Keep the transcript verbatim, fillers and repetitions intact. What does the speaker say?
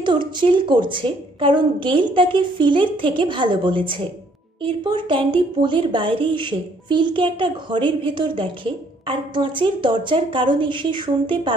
ভেতর চিল করছে, কারণ গেইল তাকে ফিলের থেকে ভালো বলেছে। এরপর ট্যান্ডি পুলের বাইরে এসে ফিলকে একটা ঘরের ভেতর দেখে, আর কাঁচের দরজার কারণে সে শুনতে পাবে।